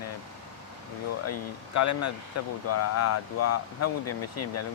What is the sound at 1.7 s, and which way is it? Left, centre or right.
Speech, left.